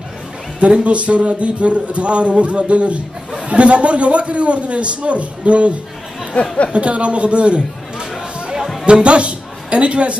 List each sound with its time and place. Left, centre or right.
0.6 s a man's voice: right
6.4 s speech: left
6.7 s a man's voice: right
8.8 s a man's voice: right